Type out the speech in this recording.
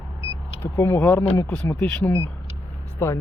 В такому гарному косметичному стані.